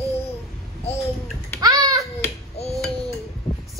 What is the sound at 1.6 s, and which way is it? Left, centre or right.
Babbling, centre.